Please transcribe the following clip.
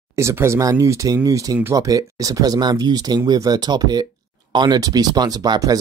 It's a Prezzaman news team, drop it. It's a Prezzaman views team with a top hit. Honoured to be sponsored by Prez.